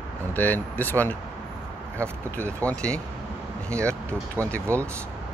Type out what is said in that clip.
And then this one you have to put to the 20 here to 20 volts.